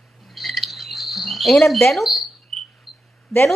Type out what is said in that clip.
එහෙනම් දැනුත්.